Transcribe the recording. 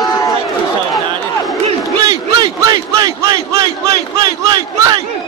Collect yourself now. Lee, Lee, Lee, Lee, Lee, Lee, Lee, Lee, Lee, Lee!